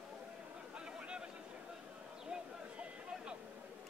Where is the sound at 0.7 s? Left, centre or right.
Centre.